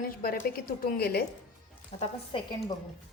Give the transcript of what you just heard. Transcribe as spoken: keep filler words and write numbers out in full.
बऱ्यापैकी तुटून गेले. आता आपण सेकंड बघू.